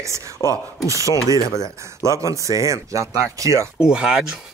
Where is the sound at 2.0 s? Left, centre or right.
Right.